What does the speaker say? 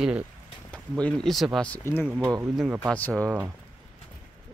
뭐 있어 봐서 있는 거 봐서.